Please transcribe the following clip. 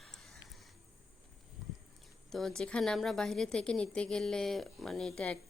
তো যেখানে আমরা বাইরে থেকে নিতে গেলে মানে এটা এক